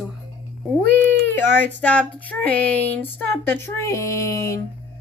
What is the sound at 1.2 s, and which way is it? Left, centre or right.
Speech, centre.